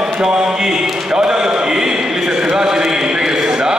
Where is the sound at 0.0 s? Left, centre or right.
Right.